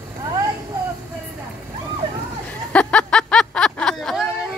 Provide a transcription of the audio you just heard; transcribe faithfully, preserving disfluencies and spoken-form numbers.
Ay, no,